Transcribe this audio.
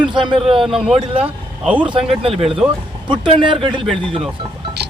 ಸ್ವಾಮಿಯವರು ನಾವು ನೋಡಿಲ್ಲ, ಅವ್ರ ಸಂಘಟನೆಯಲ್ಲಿ ಬೆಳೆದು ಪುಟ್ಟಣ್ಣಯ್ಯರ ಗಡಿಲಿ ಬೆಳೆದಿದ್ದೀವಿ ನಾವು ಸ್ವಲ್ಪ.